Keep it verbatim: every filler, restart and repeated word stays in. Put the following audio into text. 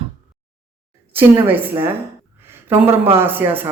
சின்ன வயசில் ரொம்ப ரொம்ப ஆசையாக.